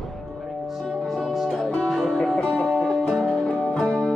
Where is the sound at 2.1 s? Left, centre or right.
Centre.